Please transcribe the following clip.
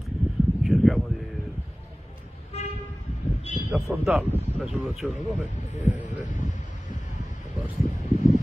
Cerchiamo di affrontare la situazione come e basta.